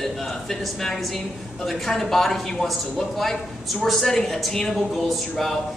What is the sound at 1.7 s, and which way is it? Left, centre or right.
A man's voice, centre.